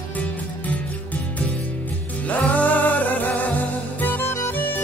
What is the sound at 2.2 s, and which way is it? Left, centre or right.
Music, left.